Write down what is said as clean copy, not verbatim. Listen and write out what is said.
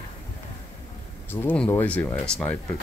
It was a little noisy last night, but